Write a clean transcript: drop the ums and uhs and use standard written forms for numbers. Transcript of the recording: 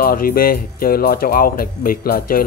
Loa RB, chơi loa châu Âu, đặc biệt là chơi.